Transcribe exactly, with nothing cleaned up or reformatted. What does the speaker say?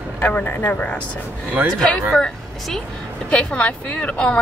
Ever, never asked him. No, you to pay haven't. for, see, to pay for my food or my.